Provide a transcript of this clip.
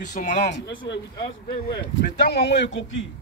Biso malamu. You also were with us very well. Mais ntango yango ekoki.